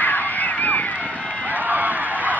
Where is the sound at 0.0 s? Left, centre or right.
Left.